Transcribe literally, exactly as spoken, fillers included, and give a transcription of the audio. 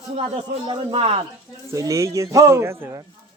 চলেই গেছে, ঠিক আছে এবার।